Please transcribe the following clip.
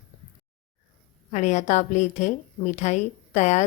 आणि आता आपली इथे मिठाई तयार.